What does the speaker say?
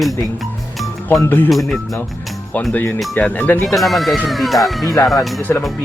Building, condo unit, no? Condo unit yan. And then dito naman guys, yung bilaran. Dito sila.